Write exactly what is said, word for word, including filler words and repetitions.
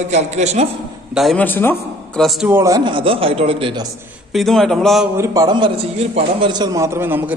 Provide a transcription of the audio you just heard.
Calculation of dimension of crest wall and other hydraulic datas. അപ്പോൾ ഇതുമായിട്ട് നമ്മൾ ആ ഒരു പടം വരച്ച്, ഈ ഒരു പടം വരച്ചാൽ മാത്രമേ നമുക്ക്.